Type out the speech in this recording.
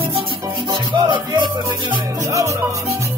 Llegó la fiesta, señores. ¡Vámonos!